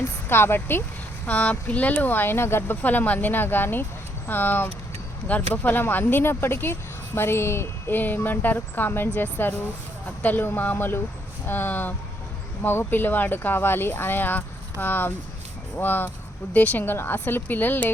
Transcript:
కాబట్టి పిల్లలు అయినా గర్భఫలం అందినా కానీ, గర్భఫలం అందినప్పటికీ మరి ఏమంటారు, కామెంట్ చేస్తారు అత్తలు మామలు, మగ పిల్లవాడు కావాలి అనే ఉద్దేశంగా. అసలు పిల్లలు.